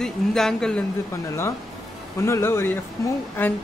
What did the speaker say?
இந்த ஆங்கிள்லேருந்து பண்ணலாம். ஒன்றும் இல்லை, ஒரு F move and.